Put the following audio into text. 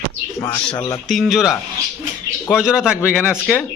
মাশাআল্লাহ, তিন জোড়া। কয় জোড়া থাকবে এখানে আজকে?